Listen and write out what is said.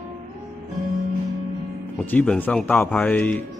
我基本上大拍。